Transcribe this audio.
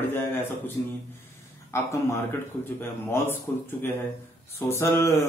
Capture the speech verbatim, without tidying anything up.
जाएगा, ऐसा कुछ नहीं है। आपका मार्केट खुल चुका है, मॉल्स खुल चुके हैं, सोशल।